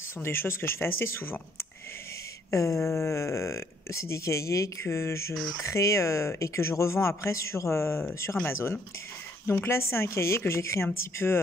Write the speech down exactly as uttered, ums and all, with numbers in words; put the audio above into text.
Ce sont des choses que je fais assez souvent. Euh, c'est des cahiers que je crée euh, et que je revends après sur, euh, sur Amazon. Donc là, c'est un cahier que j'écris un petit peu.